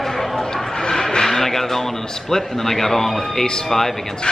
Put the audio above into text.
And then I got it all in a split, and then I got all in with ace-5 against